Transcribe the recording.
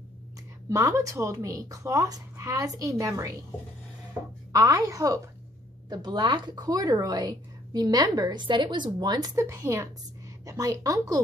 Mama told me cloth has a memory. I hope the black corduroy remembers that it was once the pants that my uncle